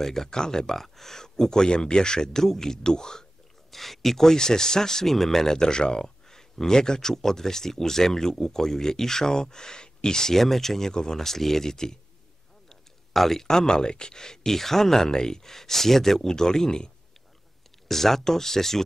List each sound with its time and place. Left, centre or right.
0.0 s speech: centre
0.7 s speech: centre
3.7 s speech: centre
4.4 s speech: left
10.9 s speech: left
11.1 s speech: centre
13.1 s speech: centre
13.7 s speech: left
17.8 s speech: centre